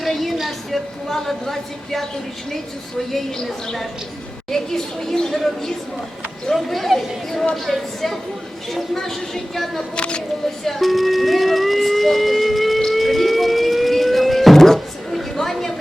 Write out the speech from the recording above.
Країна святкувала 25-ту річницю своєї незалежності, які своїм героїзмом робили і роблять все, щоб наше життя наповнювалося миром і спокоєм, хлібом і квітами, сподіваннями.